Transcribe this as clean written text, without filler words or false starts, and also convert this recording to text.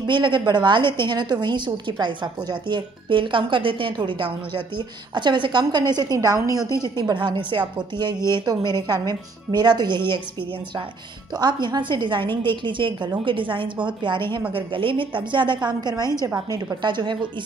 Bell अगर बढ़वा लेते हैं ना तो वहीं सूट की प्राइस अप हो जाती है, बेल कम कर देते हैं थोड़ी डाउन हो जाती है। अच्छा वैसे कम करने से इतनी डाउन नहीं होती जितनी बढ़ाने से अप होती है, ये तो मेरे ख्याल में मेरा तो यही एक्सपीरियंस रहा है। तो आप यहाँ से डिज़ाइनिंग देख लीजिए, गलों के डिज़ाइंस बहुत प्यारे हैं, मगर गले में तब ज़्यादा काम करवाएं जब आपने दुपट्टा जो है वो इस